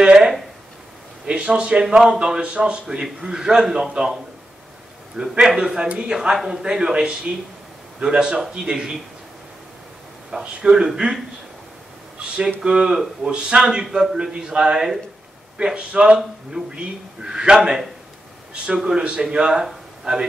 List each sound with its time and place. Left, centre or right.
0.0 s a sound: centre
1.2 s speech: centre
5.4 s speech: centre
6.1 s speech: centre
10.6 s speech: centre
12.6 s speech: centre